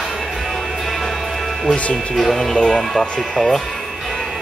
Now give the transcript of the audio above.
We seem to be running low on battery power.